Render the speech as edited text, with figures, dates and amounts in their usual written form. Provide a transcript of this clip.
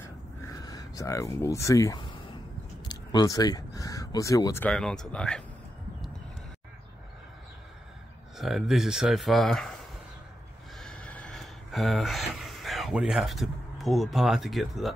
So we'll see. We'll see what's going on today. So this is so far what do you have to pull apart to get to that.